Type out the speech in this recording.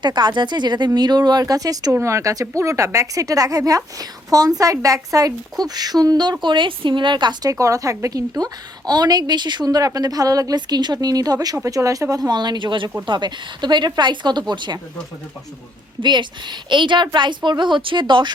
একটা কাজ আছে যেটাতে মিরর ওয়ার্ক আছে, স্টোন ওয়ার্ক আছে। পুরোটা ব্যাক সাইডটা দেখাই ভাইয়া। Front side, back side খুব সুন্দর করে সিমিলার কাজটাই করা থাকবে, কিন্তু অনেক বেশি সুন্দর। আপনাদের ভালো লাগলে স্ক্রিনশট নিয়ে নিতে হবে, শপে চলে আসতে হবে অথবা অনলাইনে যোগাযোগ করতে হবে। তো ভাই, এটার প্রাইস কত পড়ছে? 10,500 পড়বে। ভিউয়ার্স, এইটার প্রাইস পড়বে হচ্ছে 10।